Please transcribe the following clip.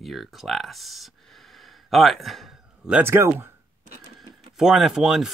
your class. All right, let's go. 4 on F1,